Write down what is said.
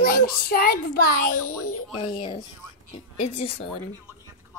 Playing Shark Bite. Yeah, he is. It's just loading.